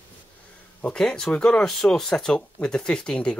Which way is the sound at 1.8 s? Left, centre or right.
Centre.